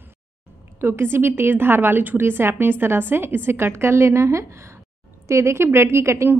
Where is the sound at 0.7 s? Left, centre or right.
Right.